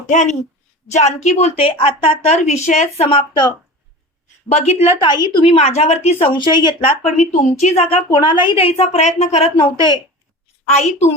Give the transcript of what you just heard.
मोठ्यानी. जानकी बोलते, आता तर विषयच समाप्त. बघितलं ताई, तुम्ही माझ्यावरती संशय घेतलात, पण मी तुमची जागा कोणालाही द्यायचा प्रयत्न करत नव्हते. आई.